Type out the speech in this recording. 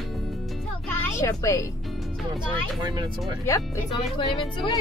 So guys, Bay. So it's only 20 minutes away. Yep, it's only 20 minutes away.